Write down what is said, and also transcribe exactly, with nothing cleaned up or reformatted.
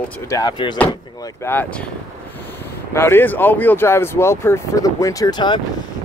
Adapters, anything like that. Now it is all-wheel drive as well per for the winter time.